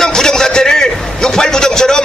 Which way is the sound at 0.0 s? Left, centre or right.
Centre.